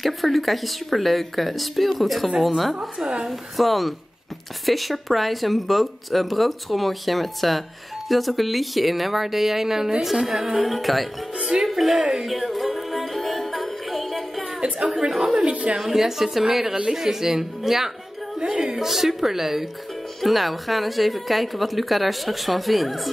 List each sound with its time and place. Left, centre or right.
0.0 s speech: centre
10.6 s speech: centre
11.3 s speech: right
11.6 s speech: centre
12.3 s music: centre
14.9 s speech: centre